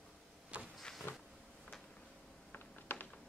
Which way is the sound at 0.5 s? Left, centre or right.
Right.